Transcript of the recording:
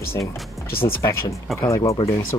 Just inspection, kind of like what we're doing. So.